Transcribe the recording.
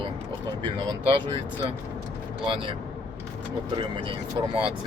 Автомобіль навантажується в плані отримання інформації.